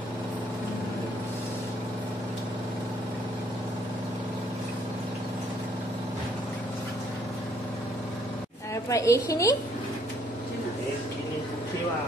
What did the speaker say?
তাৰ পৰা এইখিনি। এইখিনি পুঠি মাছ।